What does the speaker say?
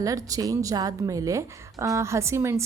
Colour change ಆದಮೇಲೆ ಹಸಿಮೆಣಸಿನ.